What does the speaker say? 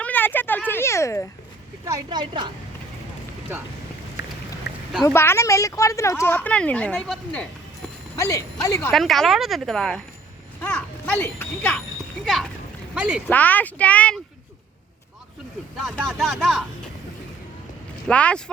అలా చేస్తావు చెయ్యి. ఇట్రా ఇట్రా ఇట్రా ఇట్రా. నువ్వు బాగానే మెల్లి కొడుతున్నావు, చూస్తున్నాను నిన్ను. టైం అయిపోతుంది. మళ్ళీ మళ్ళీ కొట్టు. తనకి అలవాటు అవుతుంది కదా. మళ్ళీ ఇంకా ఇంకా మళ్ళీ. Last stand. Box చూడు. దా దా దా దా. లాస్ట్.